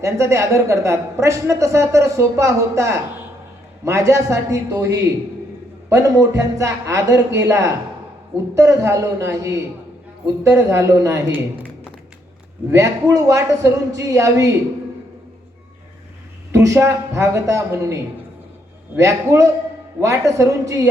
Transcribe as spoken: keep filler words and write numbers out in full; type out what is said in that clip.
त्यांचा ते आदर करतात. प्रश्न तसा तर सोपा होता माझ्यासाठी तोही, पण मोठ्यांचा आदर केला उत्तर झालो नाही, उत्तर झालो नाही. व्याकुळ वाट सरूंची यावी तृषा भागता म्हणून, व्याकुळ वाट सरूंची.